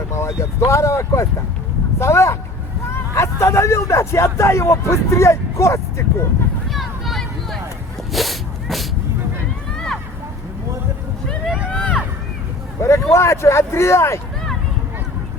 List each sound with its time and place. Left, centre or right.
0.1 s speech: left
6.7 s a sound: centre
11.7 s vehicle: centre
12.8 s speech: left